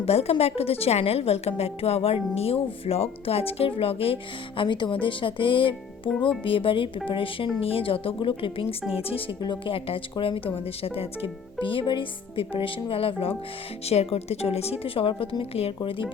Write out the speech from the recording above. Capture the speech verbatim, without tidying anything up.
Welcome back to the channel, welcome back to our new vlog. তো আজকের ভ্লগে আমি তোমাদের সাথে পুরো বিয়েবাড়ির প্রিপারেশন নিয়ে যতগুলো ক্লিপিংস নিয়েছি সেগুলোকে অ্যাটাচ করে আমি তোমাদের সাথে আজকে বিয়েবাড়ির প্রিপারেশনওয়ালা ভ্লগ শেয়ার করতে চলেছি। তো সবার প্রথমে ক্লিয়ার করে দিই।